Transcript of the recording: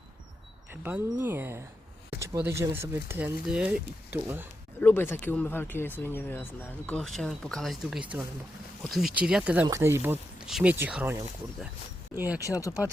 Chyba nie. Czy podejdziemy sobie tędy i tu. Lubię takie umywalki, ja sobie nie wezmę. Tylko chciałem pokazać z drugiej strony, bo oczywiście wiatę zamknęli, bo śmieci chronią, kurde. Nie, jak się na to patrzy,